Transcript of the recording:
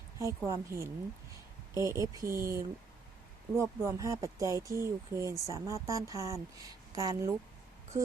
ให้ความเห็น เอเอฟพี รวบรวม 5 ปัจจัยที่ยูเครนสามารถต้านทานการรุกคื